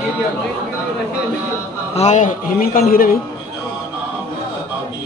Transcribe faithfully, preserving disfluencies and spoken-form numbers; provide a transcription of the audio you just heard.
ආය හිමින් කන්න හිර වෙයි.